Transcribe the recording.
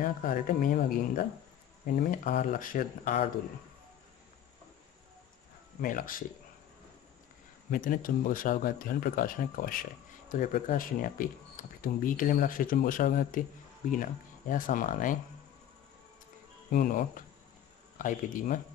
ආකාරයට මේ වගේ ඉඳන් මෙන්න මේ R ලක්ෂ්‍ය R දුරින් මේ ලක්ෂ්‍යය. මෙතන චුම්බක ශ්‍රාවක ඝනත්වය හොයන ප්‍රකාශනයක් අවශ්‍යයි. එතකොට මේ ප්‍රකාශනය අපි හිතමු B කියලා ලක්ෂ්‍ය චුම්බක ශ්‍රාවක ඝනත්වය B නම් එයා සමානයි mu naught I බෙදීම.